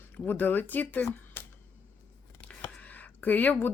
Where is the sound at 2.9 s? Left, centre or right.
Left.